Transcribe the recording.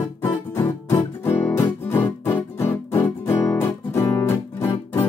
(no speech)